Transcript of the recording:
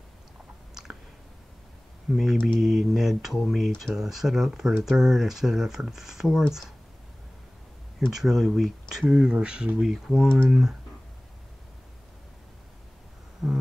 Maybe Ned told me to set up for the third, I set it up for the fourth. It's really week 2 versus week 1.